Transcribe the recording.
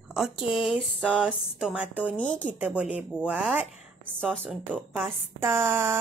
Okey, sos tomato ni kita boleh buat sos untuk pasta.